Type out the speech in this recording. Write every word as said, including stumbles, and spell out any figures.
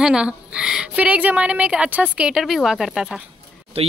है ना। फिर एक ज़माने में एक अच्छा स्केटर भी हुआ करता था। तो।